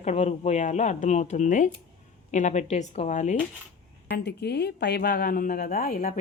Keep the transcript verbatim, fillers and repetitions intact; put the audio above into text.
ఎక్కడి వరకు పోయాలో అర్థమవుతుంది. ఇలా పెట్టేసుకోవాలి. ప్యాంటుకి పై భాగాన్ని ఉంది కదా, ఇలా.